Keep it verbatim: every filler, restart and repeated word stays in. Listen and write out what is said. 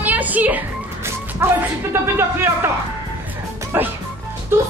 Ia și... Ai, și te dă pe dacă e a ta! Băi, tu.